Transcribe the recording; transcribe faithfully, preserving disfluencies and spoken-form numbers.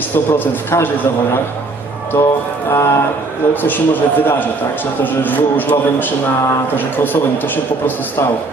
sto procent w każdych zawodach, to a, no, coś się może wydarzyć, tak? Czy na torze żużlowym, czy na torze crossowym. To się po prostu stało.